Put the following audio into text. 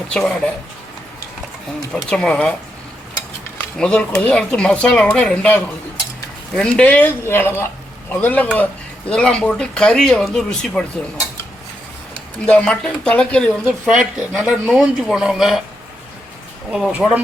பச்சை வாடை, பச்சை மிளகா முதல் கொதி, அடுத்து மசாலாவோட ரெண்டாவது கொதி. ரெண்டே வேலை தான். முதல்ல இதெல்லாம் போட்டு கறியை வந்து ருசிப்படுத்திடணும். இந்த மட்டன் தலைக்கறி வந்து ஃபேட்டு நல்லா நோஞ்சு போனவங்க, உடம்பு.